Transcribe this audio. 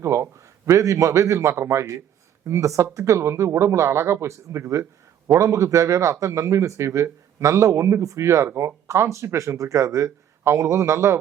வேதியியல் மாற்றமாகி இந்த சத்துக்கள் வந்து உடம்புல அழகாக போய் சேர்ந்துக்குது. உடம்புக்கு தேவையான அத்தனை நன்மைகளும் செய்து நல்ல ஒன்றுக்கு ஃப்ரீயாக இருக்கும். கான்ஸ்டிபேஷன் இருக்காது. அவங்களுக்கு வந்து நல்ல.